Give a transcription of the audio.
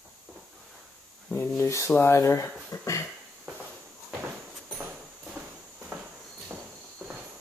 Need a new slider.